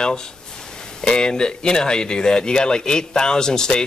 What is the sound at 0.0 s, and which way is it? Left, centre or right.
Speech, centre.